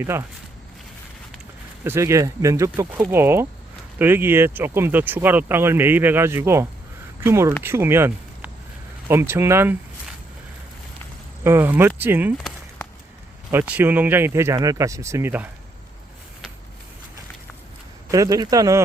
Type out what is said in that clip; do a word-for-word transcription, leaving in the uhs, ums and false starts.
그래서 여기 면적도 크고 또 여기에 조금 더 추가로 땅을 매입해 가지고 규모를 키우면 엄청난 어, 멋진 어, 치유농장이 되지 않을까 싶습니다. 그래도 일단은.